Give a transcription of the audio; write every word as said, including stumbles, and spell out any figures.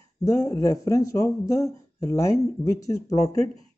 The reference of the line which is plotted.